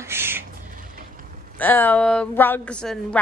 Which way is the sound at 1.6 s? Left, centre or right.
Centre.